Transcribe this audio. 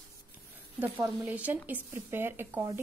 The formulation is prepared according